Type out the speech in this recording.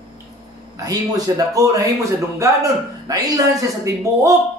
Nahimo siya dako, nahimo siya dungganon, nailhan siya sa tibuok.